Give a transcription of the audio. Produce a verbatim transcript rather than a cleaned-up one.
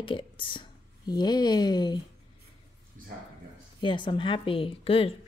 It. Yay. He's happy, yes. Yes, I'm happy. Good.